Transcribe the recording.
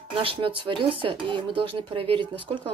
Наш мед сварился, и мы должны проверить, насколько